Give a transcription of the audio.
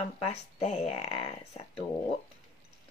Ampas teh ya, satu.